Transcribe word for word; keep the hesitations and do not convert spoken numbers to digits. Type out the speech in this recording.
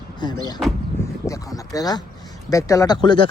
হ্যাঁ ভাইয়া, দেখুন আপনারা ব্যাগটালাটা খুলে।